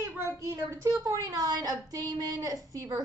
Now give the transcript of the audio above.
Rookie number 249 of Damon Severson.